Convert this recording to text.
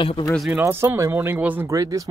I hope everyone's doing awesome. My morning wasn't great this